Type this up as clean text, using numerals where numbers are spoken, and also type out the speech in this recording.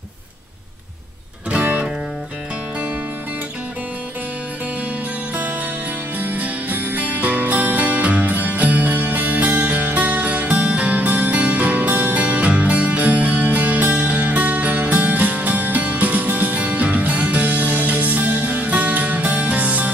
(no speech)